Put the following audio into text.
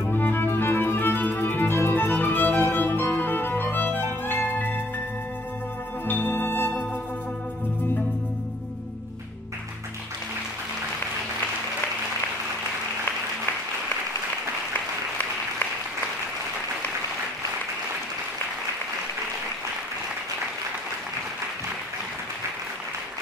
(no speech)